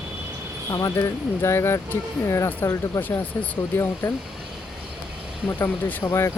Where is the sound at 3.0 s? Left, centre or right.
Left.